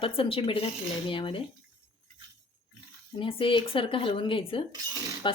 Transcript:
5 चमचे मीठ घातलेलं आहे मी यामध्ये आणि असे एकसारखं हलवून घ्यायचं. 5.